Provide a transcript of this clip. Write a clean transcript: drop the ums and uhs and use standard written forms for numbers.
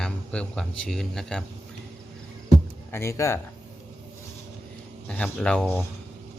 ำเพิ่มความชื้นนะครับ อันนี้ก็ นะครับเรา